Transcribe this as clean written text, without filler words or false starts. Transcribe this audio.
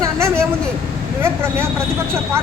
అన్యాయం ఏముంది? మేము ప్రతిపక్ష పార్టీ.